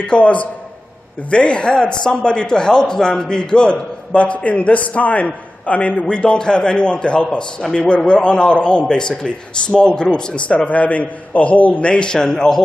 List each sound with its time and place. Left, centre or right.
0.0 s speech: left
7.2 s a man's voice: centre
7.7 s speech: centre